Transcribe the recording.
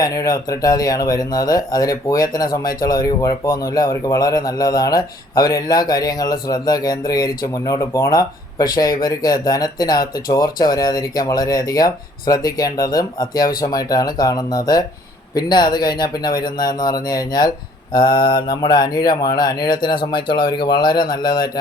അനിഴ ഉത്രട്ടാതിയാണ് വരുന്നത്. അതിൽ പൂയത്തിനെ സംബന്ധിച്ചുള്ള അവർക്ക് കുഴപ്പമൊന്നുമില്ല, അവർക്ക് വളരെ നല്ലതാണ്. അവരെല്ലാ കാര്യങ്ങളിലും ശ്രദ്ധ കേന്ദ്രീകരിച്ച് മുന്നോട്ട് പോകണം. പക്ഷേ ഇവർക്ക് ധനത്തിനകത്ത് ചോർച്ച വരാതിരിക്കാൻ വളരെയധികം ശ്രദ്ധിക്കേണ്ടതും അത്യാവശ്യമായിട്ടാണ് കാണുന്നത്. പിന്നെ അത് കഴിഞ്ഞാൽ പിന്നെ വരുന്നതെന്ന് പറഞ്ഞു കഴിഞ്ഞാൽ നമ്മുടെ അനിഴമാണ്. അനിഴത്തിനെ സംബന്ധിച്ചുള്ള അവർക്ക് വളരെ നല്ലതായിട്ടാണ്.